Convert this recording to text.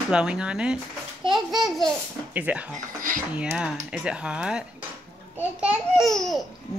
Blowing on it? Is it hot? Yeah. Is it hot?